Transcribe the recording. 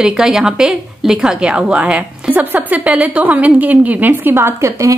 तरीका यहाँ पे लिखा गया हुआ है। सबसे पहले तो हम इनके इंग्रेडिएंट्स की बात करते हैं।